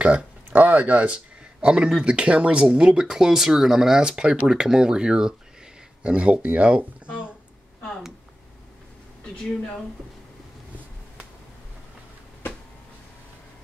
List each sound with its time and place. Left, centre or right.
0.0 s speech: right